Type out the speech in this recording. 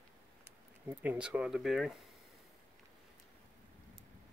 Inside the bearing.